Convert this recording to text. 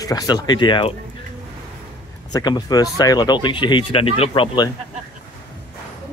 Stress the lady out. I think on my first sale, I don't think she heated anything up properly.